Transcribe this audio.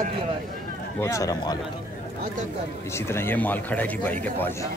बहुत सारा माल होता है। इसी तरह ये माल खड़ा है जी भाई के पास।